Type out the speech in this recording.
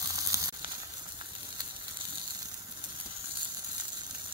(no speech)